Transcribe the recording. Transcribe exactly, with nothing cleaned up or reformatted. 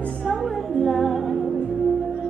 So in love.